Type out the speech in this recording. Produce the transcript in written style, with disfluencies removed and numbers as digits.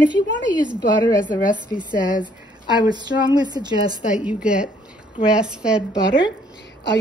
If you want to use butter, as the recipe says, I would strongly suggest that you get grass-fed butter.